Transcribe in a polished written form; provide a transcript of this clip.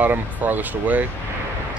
Bottom, farthest away.